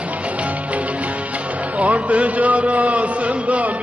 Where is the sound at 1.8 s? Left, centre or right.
Right.